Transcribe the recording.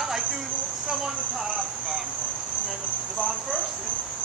I do some on the top. Bottom first. And then the bottom first. Yeah.